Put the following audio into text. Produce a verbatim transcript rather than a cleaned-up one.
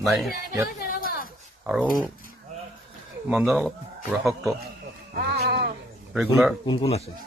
নাই ইয়াত। আৰু মানুহজন অলপ সুৰাসক্ত, ৰেগুলাৰ। কোন কোন আছে?